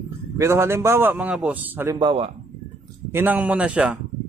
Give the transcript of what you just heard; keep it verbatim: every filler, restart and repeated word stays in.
Pero halimbawa mga boss, halimbawa, hinang mo na siya.